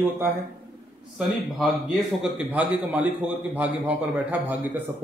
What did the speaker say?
होता है। शनि भाग्येश होकर के, भाग्य का मालिक होकर के भाग्य भाव पर बैठा, भाग्य का सपोर्ट।